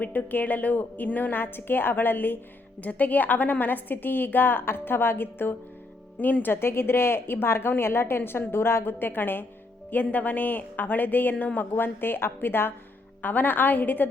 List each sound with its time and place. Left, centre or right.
0.0 s a woman's voice: left